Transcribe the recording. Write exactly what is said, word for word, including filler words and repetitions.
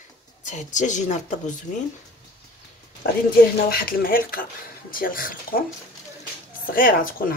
تاع الدجاج جينا رطب وزوين. غادي ندير هنا واحد المعلقة ديال الخرقوم صغيرة تكون.